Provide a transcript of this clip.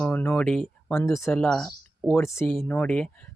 ನೋಡಿ, ಒಂದು ಸಲ ಓಡಿಸಿ ನೋಡಿ.